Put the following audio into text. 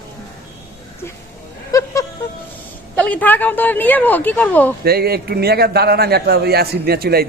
তাহলে কি থাক, আমি তো নিয়ে যাবো, কি করবো? এই একটু নিয়ে গিয়ে দাঁড়ান, আমি একটা অ্যাসিড নিয়ে চলে।